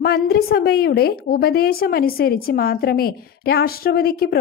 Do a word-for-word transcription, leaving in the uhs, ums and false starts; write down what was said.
മന്ത്രിസഭയുടെ ഉപദേശമനുസരിച്ച് മാത്രമേ രാഷ്ട്രപതിക്ക്.